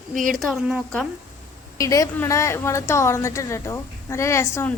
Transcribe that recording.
വീട് തുറന്നു നോക്കാം. വീട് ഇവിടെ തുറന്നിട്ടുണ്ട് കേട്ടോ. നല്ല രസമുണ്ട്.